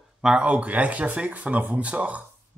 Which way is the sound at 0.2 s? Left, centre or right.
Centre.